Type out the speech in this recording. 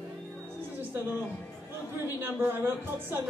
This is just a little groovy number I wrote called Sunrise.